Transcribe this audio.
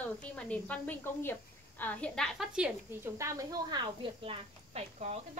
Khi mà nền văn minh công nghiệp hiện đại phát triển thì chúng ta mới hô hào việc là phải có cái.